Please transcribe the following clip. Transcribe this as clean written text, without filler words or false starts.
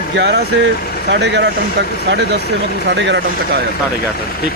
11 से 11.5 टन तक, 10.5 से मतलब 11.5 टन तक आ जाता है। 11.5 टन, ठीक।